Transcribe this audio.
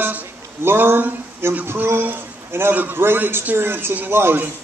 Learn, improve, and have a great experience in life.